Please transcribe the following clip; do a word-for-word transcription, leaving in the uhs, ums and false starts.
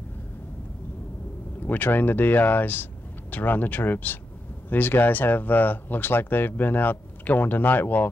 We train the D Is to run the troops. These guys have, uh, looks like they've been out going to night walk.